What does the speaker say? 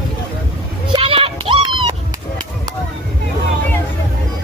Shut up!